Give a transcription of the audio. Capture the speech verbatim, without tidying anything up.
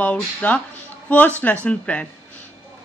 About the first lesson plan.